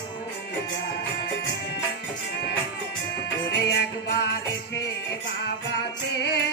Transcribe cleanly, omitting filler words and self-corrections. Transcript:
ওরে একবার এসে বাবা।